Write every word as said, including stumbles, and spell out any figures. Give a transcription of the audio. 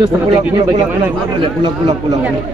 Pulang, pulang, pulang, pulang, pulang, pulang, pulang.